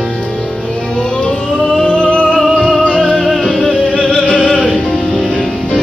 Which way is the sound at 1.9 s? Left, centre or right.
Left.